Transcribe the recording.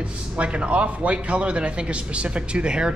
It's like an off-white color that I think is specific to the hair.